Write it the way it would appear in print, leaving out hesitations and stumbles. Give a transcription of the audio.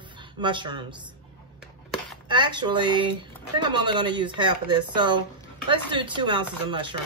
Mushrooms. Actually, I think I'm only gonna use half of this. So let's do 2 ounces of mushroom.